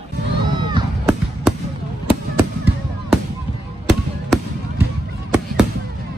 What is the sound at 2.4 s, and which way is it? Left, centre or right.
Fireworks, centre.